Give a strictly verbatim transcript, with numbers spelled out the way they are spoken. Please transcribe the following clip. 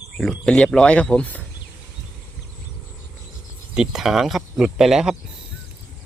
หลุดไปเรียบร้อยครับผม ติดหางครับ หลุดไปแล้วครับ